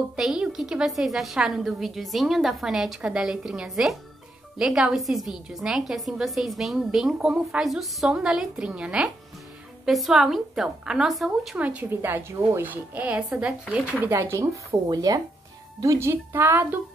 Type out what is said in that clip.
Voltei, o que que vocês acharam do videozinho da fonética da letrinha Z? Legal esses vídeos, né? Que assim vocês veem bem como faz o som da letrinha, né? Pessoal, então, a nossa última atividade hoje é essa daqui, atividade em folha, do ditado.